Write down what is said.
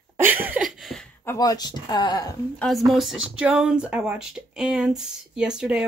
I watched Osmosis Jones. I watched Ants. Yesterday.